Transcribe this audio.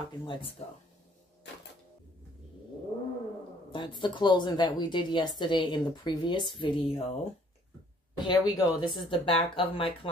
And let's go. That's the closing that we did yesterday in the previous video. Here we go. This is the back of my